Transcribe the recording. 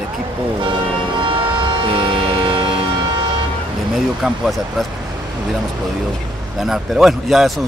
Equipo de medio campo hacia atrás hubiéramos podido ganar, pero bueno, ya son.